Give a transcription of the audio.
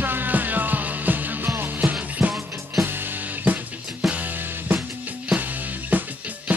Sjunger jag en bakfull sång.